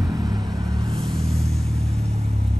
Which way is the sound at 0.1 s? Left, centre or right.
Centre.